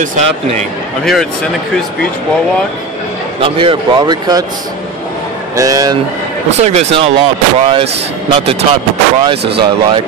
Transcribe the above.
Is happening? I'm here at Santa Cruz Beach Boardwalk. And I'm here at Barbercuts, and looks like there's not a lot of prize, not the type of prizes I like.